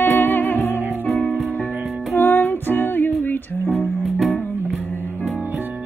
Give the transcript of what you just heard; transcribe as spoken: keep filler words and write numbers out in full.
Until you return one day.